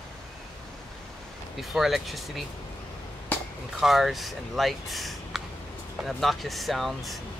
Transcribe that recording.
Before electricity and cars and lights and obnoxious sounds.